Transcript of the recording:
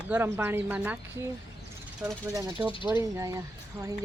ગરમ પાણીમાં નાખી સરસ મજાના ઢોપ ભરીને અહીંયા.